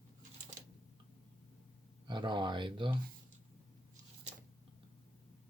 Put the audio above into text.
Райдо.